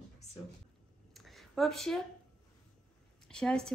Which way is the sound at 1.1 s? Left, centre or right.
Centre.